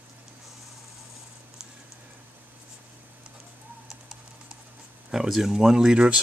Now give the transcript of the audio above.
That was in 1 liter of